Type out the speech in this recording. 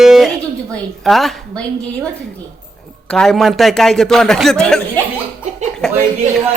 गेली तुमची बहीण. आ? बहीण गेली हो तुमची. काय म्हणताय काय ग तोंडात? बहीण गेली.